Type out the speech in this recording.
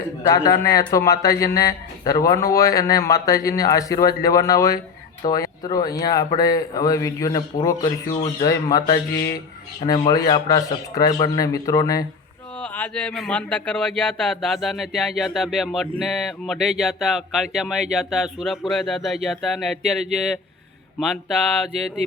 દાદાને અથવા માતાજીને ધરવાનું હોય અને માતાજીને આશીર્વાદ લેવાના હોય. તો મિત્રો, અહીંયા આપણે હવે વિડીયોને પૂરો કરીશું. જય માતાજી અને મળી આપણા સબસ્ક્રાઈબરને, મિત્રોને. આજે અમે માનતા કરવા ગયા હતા, દાદાને ત્યાં ગયા હતા, બે મઢે ગયા હતા, કાળક્યામાં ગયા હતા, સુરાપુરા દાદા ગયા હતા અને અત્યારે જે માનતા જે હતી.